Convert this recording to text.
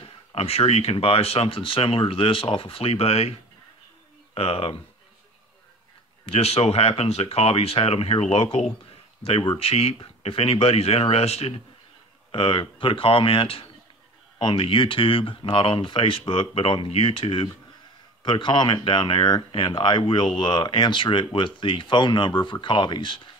I'm sure you can buy something similar to this off of Fleabay. Just so happens that Cobby's had them here local. They were cheap. If anybody's interested, put a comment on the YouTube, not on the Facebook, but on the YouTube. Put a comment down there and I will answer it with the phone number for Cobby's.